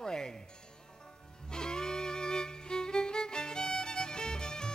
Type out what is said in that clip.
Ring.